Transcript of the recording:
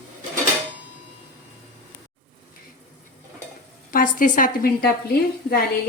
5 ते 7 मिनिटं आपली झालेली.